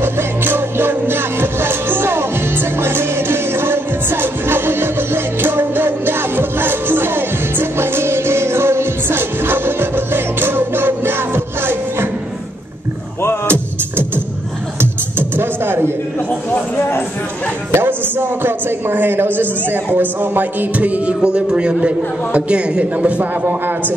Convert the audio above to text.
Let go, no, not for life. Come on, take my hand and hold it tight. I will never let go, no, not for life. Come on, take my hand and hold it tight. I will never let go, no, not for life. What? Don't start it yet. That was a song called Take My Hand. That was just a sample. It's on my EP, Equilibrium, that, again, hit number 5 on iTunes.